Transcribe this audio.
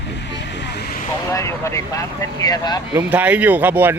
ผมเลยอยู่กับเด็กปั๊มเส้นเกียร์ครับ ลุงไทยอยู่ขบวน